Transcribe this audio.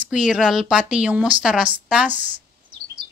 Squirrel, pati yung mustarastas.